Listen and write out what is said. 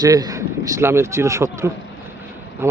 যে ইসলামের চিরশত্রু।